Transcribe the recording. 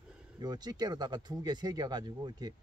요 집게로다가 두 개, 세 개 가지고 이렇게.